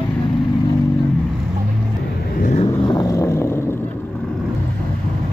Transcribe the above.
(no speech)